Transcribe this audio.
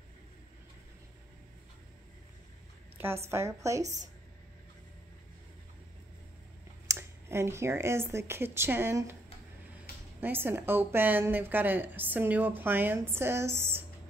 Gas fireplace. And here is the kitchen. Nice and open. They've got some new appliances.